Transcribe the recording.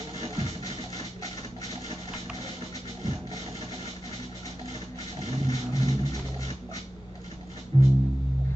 (no speech)